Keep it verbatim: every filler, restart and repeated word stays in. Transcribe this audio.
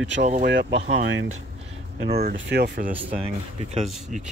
Reach all the way up behind in order to feel for this thing, because you can't.